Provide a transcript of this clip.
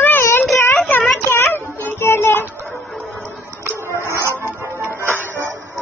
ఏంట్రా సమాచారం?